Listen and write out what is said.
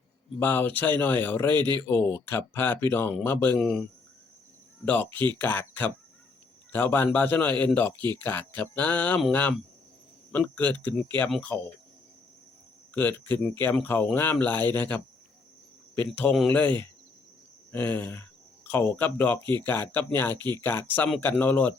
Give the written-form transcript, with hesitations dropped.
บ่าวชัยน้อยเรดิโอครับ พาพี่น้องมาเบิ่งดอกขี้กากครับ แถวบ้านบ่าวชัยน้อยเอิ้นดอกขี้กากครับ งามงาม มันเกิดขึ้นแกมข้าว เกิดขึ้นแกมข้าวงามหลายนะครับ เป็นท่งเลย ข้าวกับดอกขี้กากกับหญ้าขี้กากส่ำกันเอาโลด